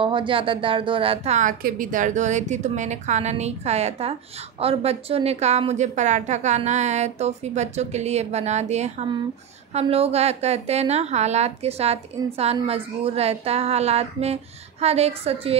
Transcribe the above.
बहुत ज़्यादा दर्द हो रहा था, आंखें भी दर्द हो रही थी, तो मैंने खाना नहीं खाया था। और बच्चों ने कहा मुझे पराठा खाना है, तो फिर बच्चों के लिए बना दिए। हम लोग कहते हैं ना, हालात के साथ इंसान मजबूर रहता है। हालात में हर एक।